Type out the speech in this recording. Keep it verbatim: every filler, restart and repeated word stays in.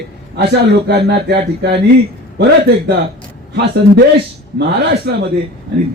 अशा लोकांना त्या ठिकाणी परत एकदा हा संदेश महाराष्ट्रामध्ये आणि.